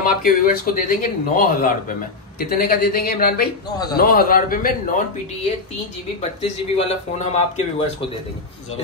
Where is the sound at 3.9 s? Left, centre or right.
Left.